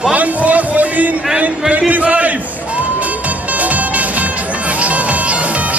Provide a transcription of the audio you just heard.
1, 4, 14 and 25.